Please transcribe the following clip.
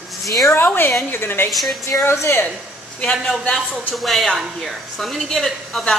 Zero in, you're going to make sure it zeroes in. We have no vessel to weigh on here. So I'm going to give it a vessel.